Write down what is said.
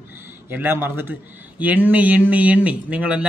എല്ലാം മറന്നിട്ട് എണ്ണി എണ്ണി എണ്ണി നിങ്ങളെല്ലാം.